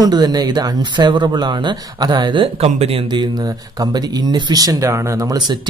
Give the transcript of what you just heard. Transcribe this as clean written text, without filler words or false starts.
തന്നെ ഇത് അൺഫേവറബിൾ ആണ്. അതായത് കമ്പനി എന്ത് ചെയ്യുന്നത്? കമ്പനി ഇൻഎഫിഷ്യന്റ് ആണ്. നമ്മൾ സെറ്റ്